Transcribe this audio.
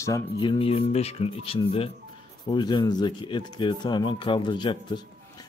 İşlem 20-25 gün içinde o üzerinizdeki etkileri tamamen kaldıracaktır.